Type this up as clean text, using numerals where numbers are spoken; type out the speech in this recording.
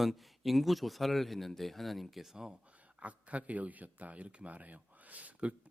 인구 조사를 했는데 하나님께서 악하게 여기셨다 이렇게 말해요.